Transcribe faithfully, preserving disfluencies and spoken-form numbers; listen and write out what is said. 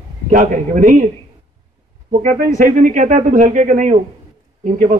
क्या कहेंगे? नहीं है। वो कहते हैं सही तो नहीं कहता है तुम हल्के के नहीं हो। इनके पास।